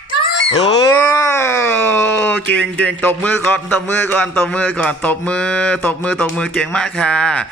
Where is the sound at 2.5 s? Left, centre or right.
Centre.